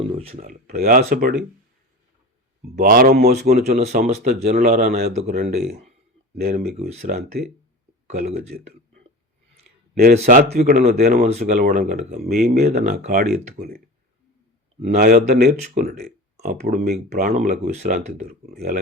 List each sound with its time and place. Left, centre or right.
0.0 s speech: right
2.6 s speech: right
3.8 s speech: right
6.3 s speech: right
9.9 s speech: right
18.5 s speech: right